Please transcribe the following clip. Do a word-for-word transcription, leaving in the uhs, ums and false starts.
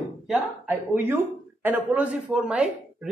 क्या? I owe you an apology for my।